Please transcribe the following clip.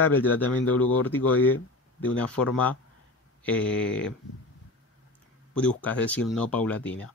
El tratamiento glucocorticoide de una forma brusca, es decir, no paulatina.